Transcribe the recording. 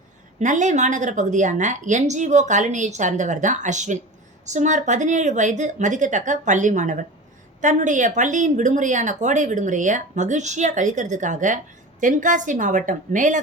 நெல்லை மாநகர பகுதியான NGO காலனியை சார்ந்தவர் தான் அஸ்வின். சுமார் 17 வயது மதிக்கத்தக்க பள்ளி மாணவன். தன்னுடைய பள்ளியின் விடுமுறையான கோடை விடுமுறையை மகிழ்ச்சியாக கழிக்கிறதுக்காக தென்காசி மாவட்டம் மேல.